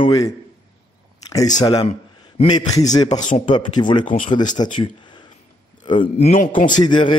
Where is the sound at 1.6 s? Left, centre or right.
Centre.